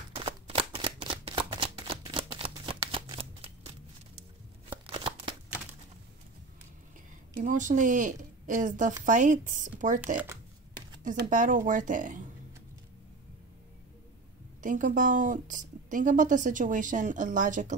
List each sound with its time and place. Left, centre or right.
0.1 s shuffling cards: right
4.6 s shuffling cards: right
7.3 s speech: right
14.6 s speech: right